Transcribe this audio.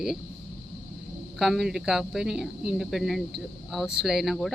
Community కాకపోయినా independent హౌస్లో అయినా కూడా.